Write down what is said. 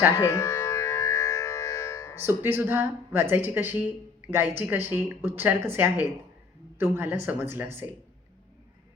आहे. सुक्तीसुद्धा वाचायची कशी, गायची कशी, उच्चार कसे आहेत तुम्हाला समजलं असेल.